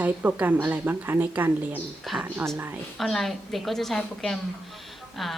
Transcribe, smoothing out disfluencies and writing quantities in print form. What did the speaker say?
โปรแกรมอะไรบ้างคะในการเรียนผ่านออนไลน์ ออนไลน์เด็กก็จะใช้โปรแกรม